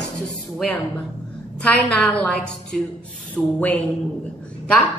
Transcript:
To swim. Tainá likes to swing, tá?